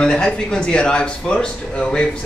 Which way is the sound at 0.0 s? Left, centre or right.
Centre.